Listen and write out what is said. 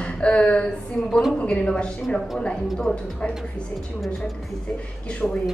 Simbona ukungene nobashimira kubona indoto twari dufise, iciyumviro twari dufise gishoboye.